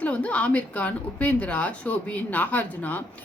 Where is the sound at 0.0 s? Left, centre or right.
Centre.